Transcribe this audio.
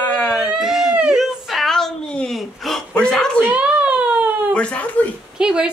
You found me. Where's Adley? Where's Adley? Okay, where's